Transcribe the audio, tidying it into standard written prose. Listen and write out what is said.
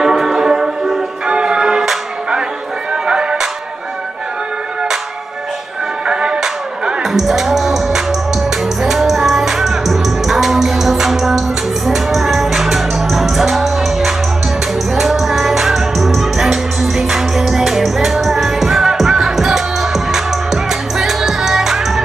I'm dope in real life. I don't give a fuck about what you feel like. I'm dope in real life. Them bitches be faking, they ain't real life. I'm dope in real life.